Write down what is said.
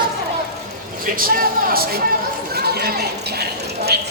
Fixie,